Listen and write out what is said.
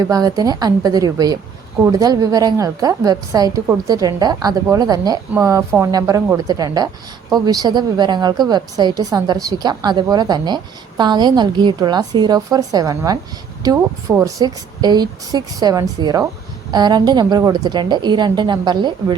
വിഭാഗത്തിന് 50 രൂപയും. കൂടുതൽ വിവരങ്ങൾക്ക് വെബ്സൈറ്റ് കൊടുത്തിട്ടുണ്ട്. അതുപോലെ തന്നെ ഫോൺ നമ്പറും കൊടുത്തിട്ടുണ്ട്. അപ്പോൾ വിശദ വിവരങ്ങൾക്ക് വെബ്സൈറ്റ് സന്ദർശിക്കാം. അതുപോലെ തന്നെ താഴെ നൽകിയിട്ടുള്ള 04712468670 രണ്ട് നമ്പർ കൊടുത്തിട്ടുണ്ട്. ഈ രണ്ട് നമ്പറിൽ.